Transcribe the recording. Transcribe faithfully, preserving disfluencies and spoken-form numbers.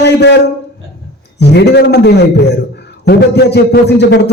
ఏమైపోయారు? ఏడు వేల మంది ఏమైపోయారు? ఓబద్యా చే పోషించబడుతూ.